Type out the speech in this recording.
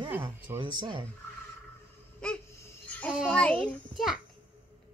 Yeah, so what does it say? A Jack.